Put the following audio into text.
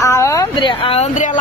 A Andrea, ela